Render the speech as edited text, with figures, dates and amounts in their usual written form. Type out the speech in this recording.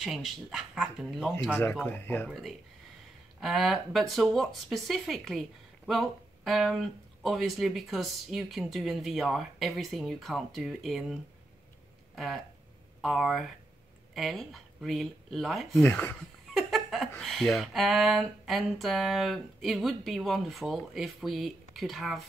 Change happened long time ago already. But so what specifically? Well, obviously, because you can do in VR everything you can't do in RL, real life. And it would be wonderful if we could have